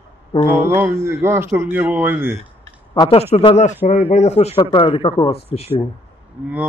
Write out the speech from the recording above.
Но главное, чтобы не было войны. А то, что до наших военнослужащих отправили, какое у вас впечатление? Ну,